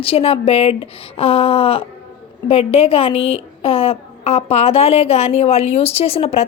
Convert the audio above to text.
బెడ్డే కానీ, ఆ పాదాలే కానీ, వాళ్ళు యూజ్ చేసిన.